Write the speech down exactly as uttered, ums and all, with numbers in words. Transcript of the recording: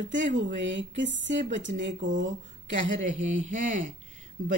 करते हुए किससे बचने को कह रहे हैं?